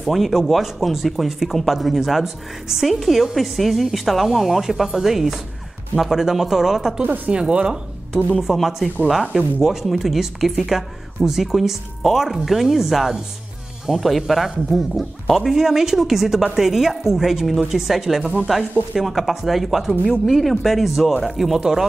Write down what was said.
Eu gosto quando os ícones ficam padronizados sem que eu precise instalar um launcher para fazer isso. No aparelho da Motorola tá tudo assim agora, ó, tudo no formato circular. Eu gosto muito disso porque fica os ícones organizados. Ponto aí para Google. Obviamente, no quesito bateria, o Redmi Note 7 leva vantagem por ter uma capacidade de 4.000 mAh e o Motorola